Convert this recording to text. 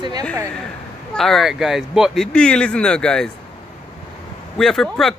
Alright, guys, but the deal is now, guys. We have to practice.